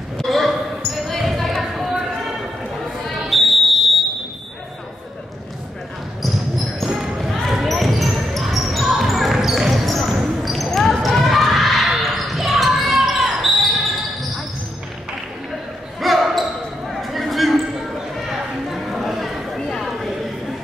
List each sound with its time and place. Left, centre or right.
0.2 s basketball bounce: centre
3.2 s fire alarm: centre
6.5 s basketball bounce: centre
16.0 s basketball bounce: centre
17.0 s a sound: centre